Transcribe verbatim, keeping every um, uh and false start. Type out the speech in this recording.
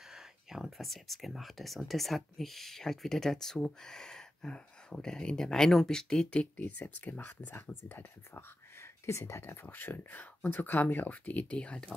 Ja, und was Selbstgemachtes. Und das hat mich halt wieder dazu, äh, oder in der Meinung bestätigt, die selbstgemachten Sachen sind halt einfach, die sind halt einfach schön. Und so kam ich auf die Idee halt auch.